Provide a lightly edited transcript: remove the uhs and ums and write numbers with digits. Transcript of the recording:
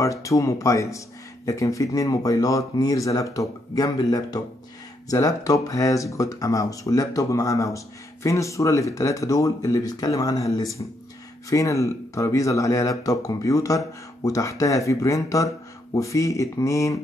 Are two mobiles، لكن في اتنين موبايلات near the laptop، جنب اللابتوب. The laptop has got a mouse، واللابتوب معاه ماوس. فين الصورة اللي في التلاتة دول اللي بيتكلم عنها ال lesson؟ فين الترابيزة اللي عليها laptop computer وتحتها في printer وفي اتنين؟